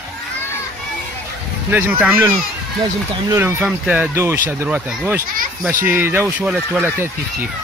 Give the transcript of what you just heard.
نجم تعملوا لهم فهمت douche à droite à gauche باش يدوش ولا تواليتات كيف كيف.